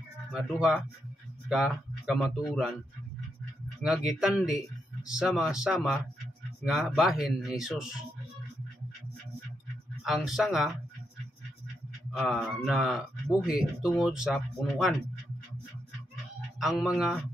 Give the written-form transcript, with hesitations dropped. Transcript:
Nga duha ka kamatuoran nga gitandi sa mga sama nga bahin ni Hesus. Ang sanga na buhi tungod sa punuan. Ang mga